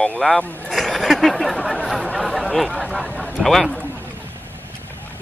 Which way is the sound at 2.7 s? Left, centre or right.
Centre.